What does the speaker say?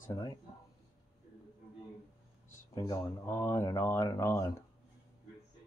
Tonight. It's been going on and on and on.